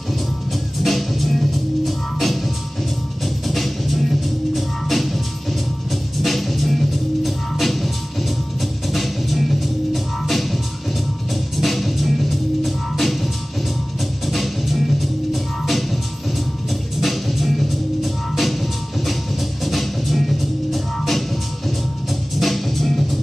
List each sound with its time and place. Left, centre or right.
0.5 s music: centre